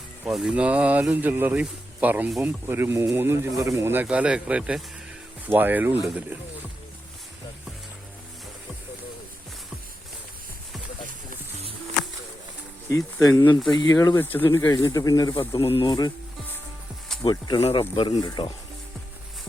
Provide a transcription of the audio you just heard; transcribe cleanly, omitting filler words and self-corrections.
14 ചില്ലറയും പറമ്പും ഒരു 3 ചില്ലറ 3.25 ഏക്കറേറ്റെ വയലും ഉണ്ട് ഇതില്. ഈ തെങ്ങും തയ്യകൾ വെച്ചതിന് കഴിഞ്ഞിട്ട് പിന്നെ ഒരു 100-300 വെട്ടണ റബ്ബറുണ്ട് കേട്ടോ.